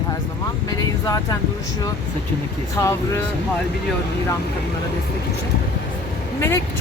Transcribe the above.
Her zaman. Melek'in zaten duruşu, Saçını kesti. tavrı, biliyorum İranlı kadınlara destek için. Melek.